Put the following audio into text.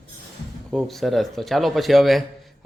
ખૂબ સરસ. તો ચાલો પછી હવે.